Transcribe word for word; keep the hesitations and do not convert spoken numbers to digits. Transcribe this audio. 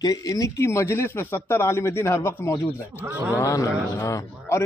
कि इनकी मजलिस में सत्तर आलिम दीन हर वक्त मौजूद रहते। सुभान अल्लाह। और।